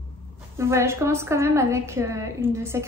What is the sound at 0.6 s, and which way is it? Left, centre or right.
A woman's voice, centre.